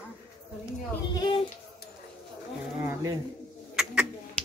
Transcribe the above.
ಇಲ್ಲಿ. ಅಲ್ಲಿ.